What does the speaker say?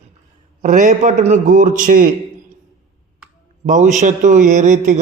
రేపటిని గూర్చి భవిష్యత్తు ఏ రీతిగా.